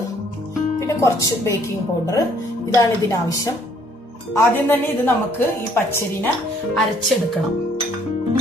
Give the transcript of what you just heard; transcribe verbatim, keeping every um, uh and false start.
പിന്നെ കുറച്ച് baking powder. ഇതാണ് ഇതിനാവശ്യം. ആദ്യം തന്നെ ഇത് നമുക്ക് ഈ പച്ചരിനെ അരച്ചെടുക്കണം.